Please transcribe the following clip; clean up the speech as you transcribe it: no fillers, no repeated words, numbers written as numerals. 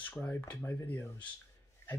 Subscribe to my videos.